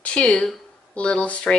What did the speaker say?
2 little stray